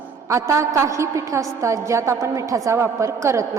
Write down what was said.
आता काही पिठं असतात ज्यात आपण मिठाचा वापर करत नाही.